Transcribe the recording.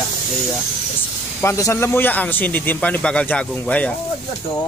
Iya. Pantesan lemu ya ang sing ditimpani bakal jagung bae ya. Oh iya dong.